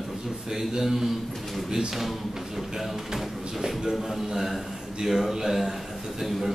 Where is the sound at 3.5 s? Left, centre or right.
Centre.